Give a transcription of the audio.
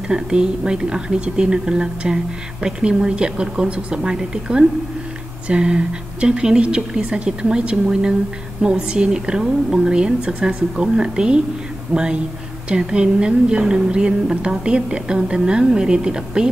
ថ្នាក់ទី3ទាំងអស់គ្នាជាទីនឹករលឹកចាបែកគ្នាមួយរយៈកូនកូនសុខសប្បាយដែរទេកូនចាអញ្ចឹងថ្ងៃនេះជួបគ្នាសាជាថ្មីជាមួយនឹងមុខវិជ្ជាអ្នកគ្រូបង្រៀនសិក្សាសង្គមថ្នាក់ទី3ចាថ្ងៃនេះយើងនឹងរៀនបន្តទៀតទាក់ទងទៅនឹងមេរៀនទី12។